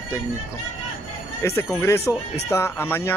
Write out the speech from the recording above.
Técnico. Este Congreso está amañado.